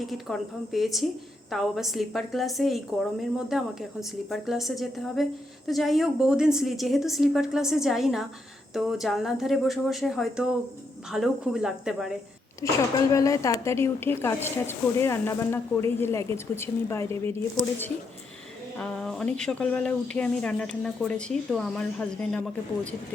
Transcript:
Ticket confirm পেয়েছি, তাও আবার স্লিপার ক্লাসে। এই গরমের মধ্যে আমাকে এখন স্লিপার ক্লাসে যেতে হবে। তো যাই হোক, বহুদিন যেহেতু স্লিপার ক্লাসে যাই না, তো জানলার ধারে বসে বসে হয়তো ভালোও খুব লাগতে পারে। তো সকালবেলায় তাড়াতাড়ি উঠে কাজ টাজ করে রান্নাবান্না করেই যে লাগেজ গুছিয়ে আমি বাইরে বেরিয়ে পড়েছি। অনেক সকালবেলা উঠে আমি রান্না টান্না করেছি। তো আমার হাজব্যান্ড আমাকে পৌঁছে দিতে।